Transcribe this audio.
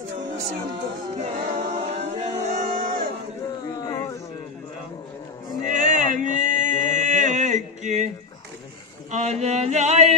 Nemikki. Alalay.